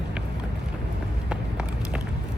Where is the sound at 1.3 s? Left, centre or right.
Centre.